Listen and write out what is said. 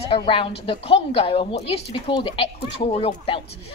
Around the Congo and what used to be called the Equatorial Belt.